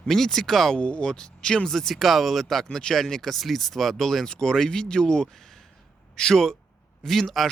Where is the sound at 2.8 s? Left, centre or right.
Centre.